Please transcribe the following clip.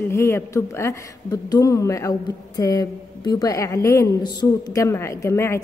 اللي هي بتبقى بتضم أو بيبقى إعلان لصوت جماعة.